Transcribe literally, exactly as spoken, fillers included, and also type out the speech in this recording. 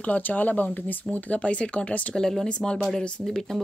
Cloth చాలా బాగుంటుంది స్మూత్గా. పై సైడ్ కాంట్రాస్ట్ కలర్లోని స్మాల్ బార్డర్ వస్తుంది. Bit number.